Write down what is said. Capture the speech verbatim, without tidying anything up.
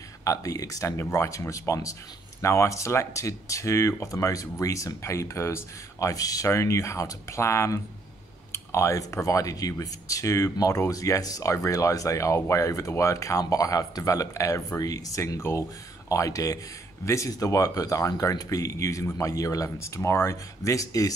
At the extended writing response. Now, I've selected two of the most recent papers. I've shown you how to plan. I've provided you with two models. Yes, I realise they are way over the word count, but I have developed every single idea. This is the workbook that I'm going to be using with my year elevens tomorrow. This is